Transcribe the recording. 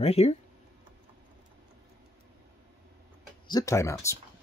Right here, ZipTie mounts.